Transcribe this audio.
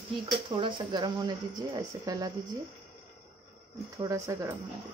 घी को थोड़ा सा गर्म होने दीजिए, ऐसे फैला दीजिए, थोड़ा सा गर्म होने दीजिए।